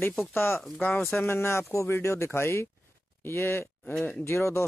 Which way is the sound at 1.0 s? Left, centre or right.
Left.